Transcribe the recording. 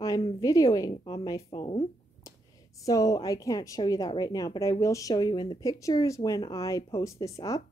I'm videoing on my phone, so I can't show you that right now, but I will show you in the pictures when I post this up.